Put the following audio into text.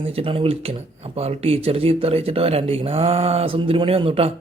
വെച്ചിട്ടാണ് വിളിക്കണത്. അപ്പോൾ ആൾ ടീച്ചർ ചീത്ത അറിയിച്ചിട്ട് വരാണ്ടിരിക്കണത്. ആ സുന്ദരിമണി വന്നുട്ടാ.